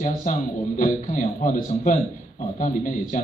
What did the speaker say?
加上我们的抗氧化的成分啊，它里面也加。